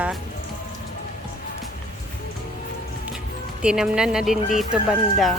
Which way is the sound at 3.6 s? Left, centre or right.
Centre.